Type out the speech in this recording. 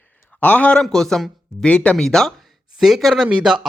ఆహారం కోసం వేట మీద, సేకరణ మీద.